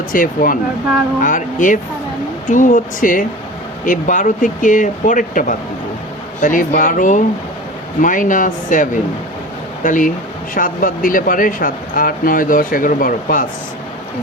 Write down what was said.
হচ্ছে F1। আর F2 হচ্ছে এই 12 থেকে পরেরটা বাদ দিব, তাহলে 12 মাইনাস 7, তাহলে 7 বাদ দিলে পারে 7, 8, 9, 10, 11, 12, 5।